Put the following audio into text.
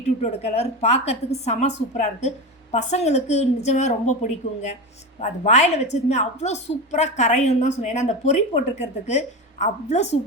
பீட்ரூட்டோட colour பார்க்கறதுக்கு செம சூப்பராக இருக்குது. பசங்களுக்கு நிஜமாக ரொம்ப பிடிக்குங்க. அது வாயில் வச்சதுமே அவ்வளோ சூப்பராக கரையும் தான் சொன்னேன். ஏன்னா அந்த பொரி போட்டிருக்கிறதுக்கு அவ்வளோ.